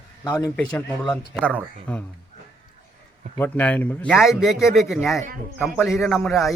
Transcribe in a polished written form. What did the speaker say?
ನಾವು ನಿಮ್ಮ ಪೇಷಂಟ್ ನೋಡಲ್ಲ ಅಂತ ಹೇಳ್ತಾರೆ ನೋಡ್ರಿ. ಹಾಂ, ಒಟ್ಟು ನ್ಯಾಯ ನಿಮಗೆ. ನ್ಯಾಯ ಬೇಕೇ ಬೇಕು, ನ್ಯಾಯ ಕಂಪಲ್ ಹಿರಿಯ ನಮ್ಮ.